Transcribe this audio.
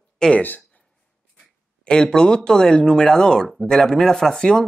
es el producto del numerador de la primera fracción